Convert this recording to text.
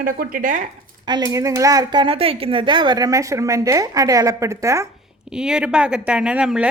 നിങ്ങളുടെ കുട്ടിയുടെ അല്ലെങ്കിൽ നിങ്ങൾ ആർക്കാണോ തയ്ക്കുന്നത് അവരുടെ മെഷർമെൻറ്റ് അടയാളപ്പെടുത്തുക. ഈ ഒരു ഭാഗത്താണ് നമ്മൾ